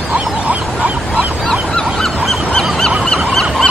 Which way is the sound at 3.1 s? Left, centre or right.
Centre.